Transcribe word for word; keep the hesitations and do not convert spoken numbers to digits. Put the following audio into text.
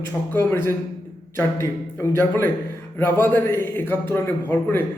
ছক্কাও মেরেছেন চারটি, এবং যার ফলে রাবাদার এই একাত্তর রানে ভর করে।